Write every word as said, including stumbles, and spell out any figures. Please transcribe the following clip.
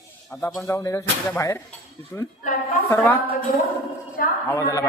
आता आपण जाऊ रेल्वे स्टेशनच्या बाहेर, तिथून सर्व आवाज आला.